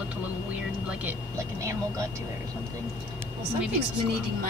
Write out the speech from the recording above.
Looked a little weird, like an animal got to it or something. Well, something's been eating my